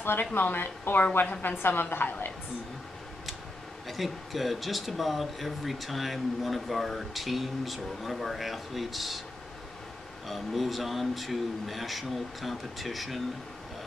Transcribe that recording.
Athletic moment, or what have been some of the highlights? Mm-hmm. I think just about every time one of our teams or one of our athletes moves on to national competition,